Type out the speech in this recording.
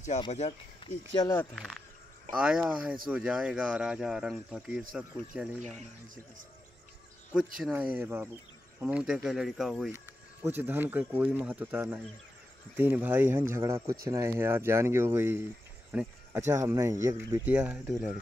Budget ई चलत है। आया है सो जाएगा, राजा रंक फकीर, सबको चले जाना है इस जगह से। कुछ नहीं है बाबू, हमहू ते के लड़का होई, कुछ धन के कोई महत्वता नहीं है। तीन भाई हैं, झगड़ा कुछ नहीं है, आप जान गए होई। अच्छा, हम नहीं, एक बिटिया है, दो लड़के।